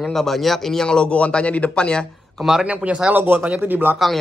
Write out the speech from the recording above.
Nggak banyak. Ini yang logo ontanya di depan ya. Kemarin yang punya saya logo ontanya itu di belakang ya.